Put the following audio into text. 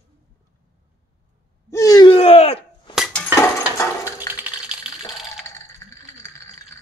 이야!